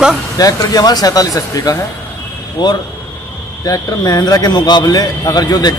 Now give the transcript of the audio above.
Tractor की हमारा 47 HP का है और ट्रैक्टर महिंद्रा के मुकाबले अगर जो देखा।